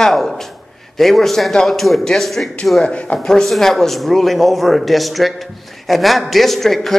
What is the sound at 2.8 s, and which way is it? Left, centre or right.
Speech, centre.